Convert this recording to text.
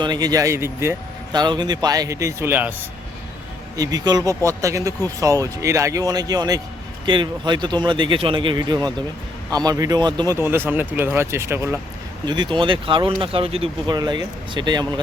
অনেকে যায় এদিক দিয়ে, তারাও কিন্তু পায়ে হেঁটেই চলে আসে। এই বিকল্প পথটা কিন্তু খুব সহজ। এর আগেও অনেকে অনেকের হয়তো তোমরা দেখেছো অনেকের ভিডিওর মাধ্যমে, আমার ভিডিওর মাধ্যমে তোমাদের সামনে তুলে ধরার চেষ্টা করলাম। যদি তোমাদের কারোর না কারোর যদি উপকার লাগে, সেটাই আমার।